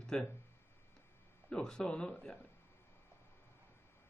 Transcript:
Yoksa onu yani.